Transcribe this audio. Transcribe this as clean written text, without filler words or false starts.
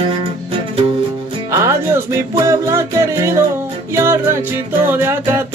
Adiós mi Puebla querido y al ranchito de Acatán.